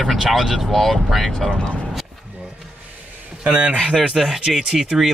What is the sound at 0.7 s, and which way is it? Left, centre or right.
Speech, centre.